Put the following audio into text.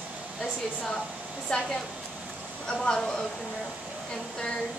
A seesaw. Second, a bottle opener. And third,